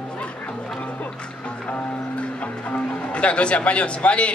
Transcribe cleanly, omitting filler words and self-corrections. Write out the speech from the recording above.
Итак, друзья, пойдемте. Валерий.